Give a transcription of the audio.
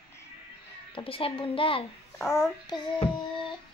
Topi saya bundar. Opi.